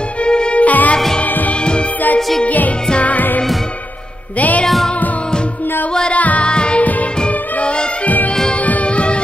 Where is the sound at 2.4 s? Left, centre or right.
Left.